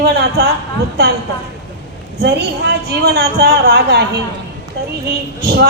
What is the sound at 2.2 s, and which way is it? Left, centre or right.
A woman's voice, right.